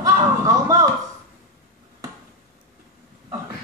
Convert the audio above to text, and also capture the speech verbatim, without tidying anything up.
Almost.